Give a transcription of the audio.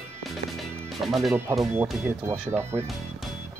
Got my little pot of water here to wash it off with.